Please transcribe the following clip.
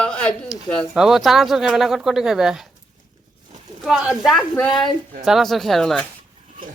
বাবু চানাচুর খাবে না কটকটি খাবে? চানাচুর খেলো না।